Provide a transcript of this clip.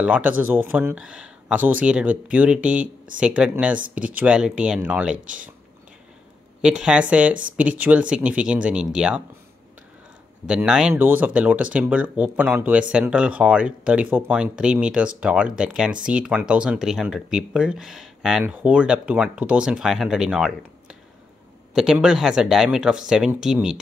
Lotus is often associated with purity, sacredness, spirituality and knowledge. It has a spiritual significance in India. The 9 doors of the Lotus Temple open onto a central hall 34.3 meters tall that can seat 1,300 people and hold up to 2,500 in all. The temple has a diameter of 70 meters.